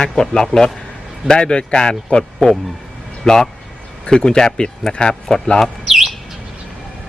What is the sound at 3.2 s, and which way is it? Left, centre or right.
A man's voice, centre.